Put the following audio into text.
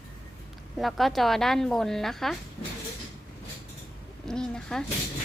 แล้วก็จอด้านบนนะคะ นี่นะคะ